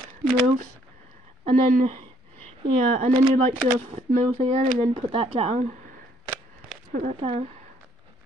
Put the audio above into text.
Moves. And then, yeah, and then you like those moves again, and then put that down. Put that down.